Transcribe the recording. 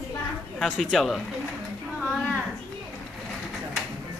他要睡觉了。好啦。